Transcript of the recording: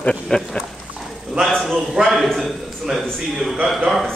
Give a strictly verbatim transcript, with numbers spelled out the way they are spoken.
The light's a little brighter tonight. This evening it got darker.